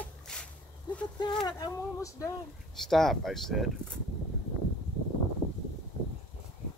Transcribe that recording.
Look at that. I'm almost done. Stop, I said.